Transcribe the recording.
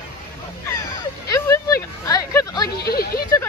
It was like, cause like he took